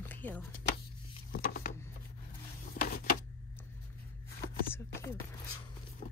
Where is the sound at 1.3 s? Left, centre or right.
Left.